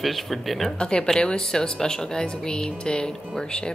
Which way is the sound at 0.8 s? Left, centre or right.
Centre.